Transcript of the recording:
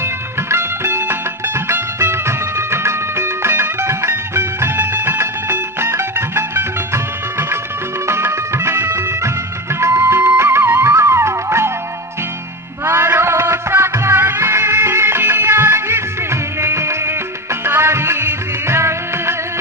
भरोसा कर लिया जिसने फरीद।